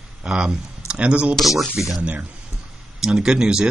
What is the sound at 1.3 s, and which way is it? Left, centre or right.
Speech, centre.